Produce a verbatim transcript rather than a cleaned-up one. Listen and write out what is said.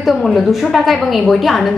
মূল্য দুশো টাকা এবং এই বইটি আনন্দ।